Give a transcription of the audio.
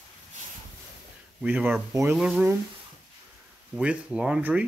We have our boiler room with laundry.